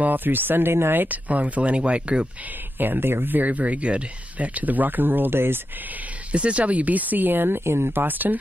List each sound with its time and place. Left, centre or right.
0.0 s speech: right
1.0 s speech: right
2.8 s speech: right
6.3 s speech: right
8.0 s speech: right